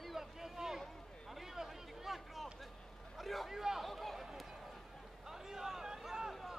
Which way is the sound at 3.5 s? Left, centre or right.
Centre.